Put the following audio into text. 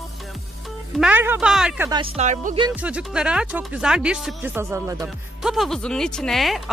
Merhaba arkadaşlar. Bugün çocuklara çok güzel bir sürpriz hazırladım. Top havuzunun içine